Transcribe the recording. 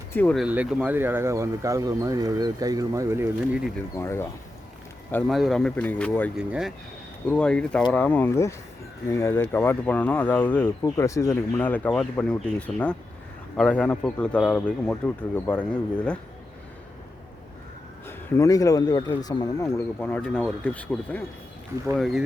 சுற்றி ஒரு லெக் மாதிரி அழகாக வந்து கால்கள் மாதிரி ஒரு கைகள் மாதிரி வெளியே வந்து நீட்டிகிட்டு இருக்கும் அழகாக. அது மாதிரி ஒரு அமைப்பை நீங்கள் உருவாக்கிங்க. உருவாக்கிட்டு தவறாமல் வந்து நீங்கள் அதை கவாத்து பண்ணணும். அதாவது பூக்கிற சீசனுக்கு முன்னால் கவாத்து பண்ணி விட்டீங்கன்னு சொன்னால் அழகான பூக்களை தர ஆரம்பிக்கும். மொட்டு விட்டுருக்கு பாருங்கள். இதில் நுனிகளை வந்து வெட்டுறது சம்மந்தமாக உங்களுக்கு போன வாட்டி நான் ஒரு டிப்ஸ் கொடுத்தேன். இப்போ இது.